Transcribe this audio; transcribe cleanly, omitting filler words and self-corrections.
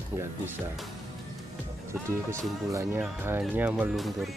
Nggak bisa. Jadi kesimpulannya hanya melunturkan.